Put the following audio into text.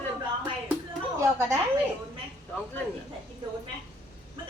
ดองไปคือ เดียวก็ได้ โดนไหม สองขึ้น กินแต่กินโดนไหมมัน